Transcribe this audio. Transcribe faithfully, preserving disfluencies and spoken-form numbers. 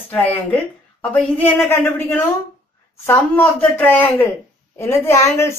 Triangle. அப்ப இது என்ன கண்டுபிடிக்கணும்? Some of the triangle. என்னது? ஆங்கிள்.